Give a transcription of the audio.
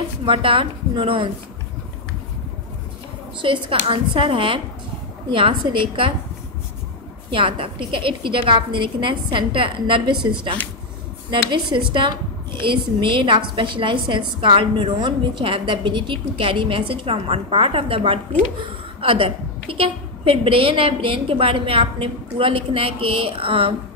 What are neurons? So इसका answer है यहाँ से लेकर यहाँ तक, ठीक है। इट की जगह आपने लिखना है center nervous system. Nervous system is made of specialized cells called neuron which have the ability to carry message from one part of the body to other, ठीक है। फिर ब्रेन है, ब्रेन के बारे में आपने पूरा लिखना है कि।